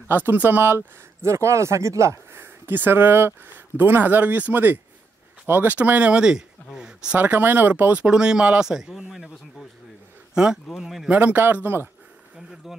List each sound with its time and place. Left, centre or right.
0.1 s speech: right; by 7.2 s centre
7.2 s speech: right; by 11.1 s centre
11.1 s speech: right
12.4 s a sound: centre